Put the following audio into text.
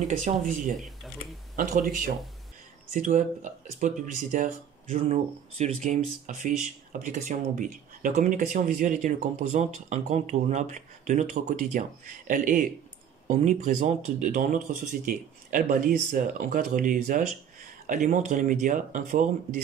Communication visuelle. Introduction. Site web, spot publicitaire, journaux, serious games, affiches, applications mobiles. La communication visuelle est une composante incontournable de notre quotidien. Elle est omniprésente dans notre société. Elle balise, encadre les usages, alimente les médias, informe.